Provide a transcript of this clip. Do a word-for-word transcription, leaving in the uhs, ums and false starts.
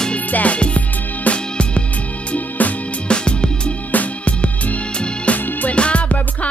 Status. When I verbal.